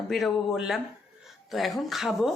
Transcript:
বেরোবো বললাম, তো এখন খাবো।